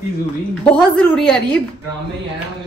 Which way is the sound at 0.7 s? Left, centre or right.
Centre.